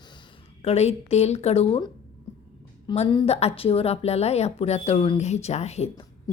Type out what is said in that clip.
कढईत तेल कडवून मंद आचेवर आपल्याला या पुऱ्या तळून घ्यायच्या आहेत.